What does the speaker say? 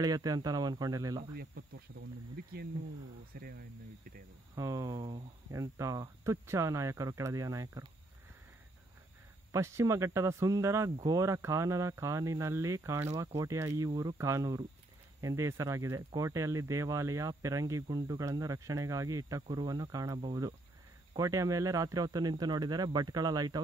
ಬೆಳೆಯುತ್ತೆ ಅಂತ ನಾವು ಅಂದ್ಕೊಂಡಿರಲಿಲ್ಲ. ಅದು 70 ವರ್ಷದ ಒಂದು ಮುದುಕಿಯನ್ನು ಸೆರೆಯನ್ನು ಇಟ್ಟಿದೆ ಅದು. ಓ, ಎಂಥ ತುಚ್ಛ ನಾಯಕರು ಕೆಳದಿಯ ನಾಯಕರು. ಪಶ್ಚಿಮ ಘಟ್ಟದ ಸುಂದರ ಘೋರ ಕಾನನ ಕಾನಿನಲ್ಲಿ ಕಾಣುವ ಕೋಟೆಯ ಈ ಊರು ಕಾನೂರು ಎಂದೇ ಹೆಸರಾಗಿದೆ. ಕೋಟೆಯಲ್ಲಿ ದೇವಾಲಯ, ಪಿರಂಗಿ ಗುಂಡುಗಳನ್ನು ರಕ್ಷಣೆಗಾಗಿ ಇಟ್ಟ ಕುರುವನ್ನು ಕಾಣಬಹುದು. ಕೋಟೆಯ ಮೇಲೆ ರಾತ್ರಿ ಹೊತ್ತು ನಿಂತು ನೋಡಿದರೆ ಭಟ್ಕಳ ಲೈಟ್ ಹೌಸ್.